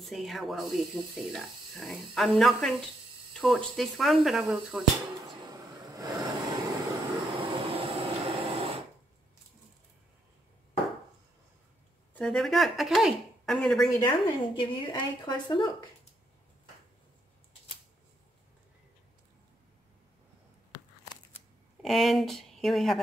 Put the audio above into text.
See how well you can see that. So I'm not going to torch this one, but I will torch these two. So there we go. Okay, I'm going to bring you down and give you a closer look. And here we have it.